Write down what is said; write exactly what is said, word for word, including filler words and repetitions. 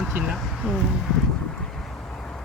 ชินแล้ว อืม